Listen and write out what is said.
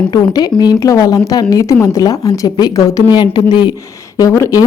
అంటూ ఉంటే మీ ఇంట్లో వాళ్ళంతా నీతిమంతులా అని చెప్పి గౌతమి అంటుంది. ఎవరు ఏ